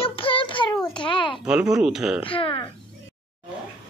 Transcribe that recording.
फल फ्रूट है। फल फ्रूट है। हाँ।